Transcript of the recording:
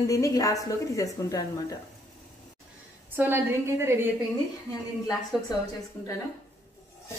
దీన్ని గ్లాస్లోకి తీసేసుకుంటాను అనమాట. సో నా డ్రింక్ అయితే రెడీ అయిపోయింది. నేను దీన్ని గ్లాస్లోకి సర్వ్ చేసుకుంటాను.